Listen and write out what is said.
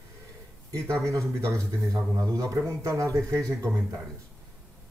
Y también os invito a que si tenéis alguna duda o pregunta la dejéis en comentarios.